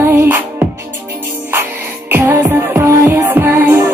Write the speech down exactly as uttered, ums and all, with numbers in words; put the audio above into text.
'Cause the boy is mine.